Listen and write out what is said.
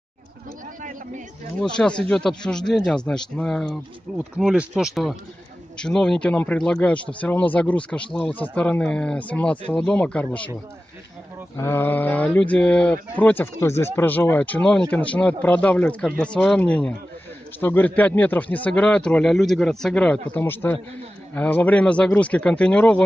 Вот сейчас идет обсуждение, значит, мы уткнулись в то, что чиновники нам предлагают, что все равно загрузка шла вот со стороны 17-го дома Карбышева. Люди против, кто здесь проживает. Чиновники начинают продавливать как бы свое мнение, что, говорит, 5 метров не сыграют роль, а люди, говорят, сыграют, потому что во время загрузки контейнеров.